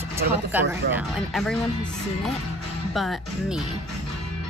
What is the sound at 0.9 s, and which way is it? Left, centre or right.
Speech, centre.